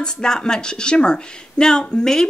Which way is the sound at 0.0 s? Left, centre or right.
Centre.